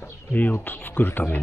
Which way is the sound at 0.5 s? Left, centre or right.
Left.